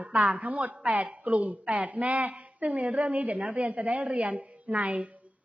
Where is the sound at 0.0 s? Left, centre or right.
Right.